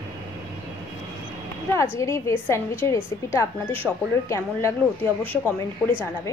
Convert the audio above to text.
আজকের এই ভেজ স্যান্ডউইচের রেসিপিটা আপনাদের সকলের কেমন লাগলো অতি অবশ্য কমেন্ট করে জানাবেন।